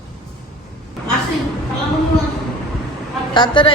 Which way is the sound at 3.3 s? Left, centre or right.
Centre.